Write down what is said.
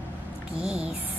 Peace!